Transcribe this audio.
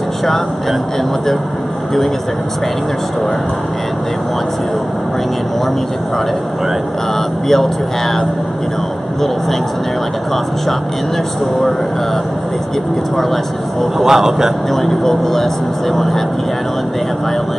Shop, and what they're doing is they're expanding their store, and they want to bring in more music product. All right. Be able to have, you know, little things in there like a coffee shop in their store. They get guitar lessons, vocal. Oh, wow, okay. They want to do vocal lessons. They want to have piano, and they have violin.